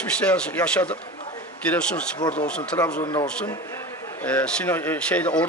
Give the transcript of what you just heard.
Geçmişte yaşadık. Giresunspor'da olsun, Trabzon'da olsun, şeyde.